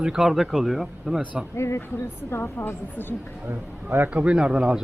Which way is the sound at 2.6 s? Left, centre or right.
Left.